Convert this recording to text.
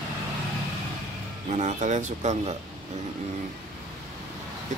Mana kalian suka nggak?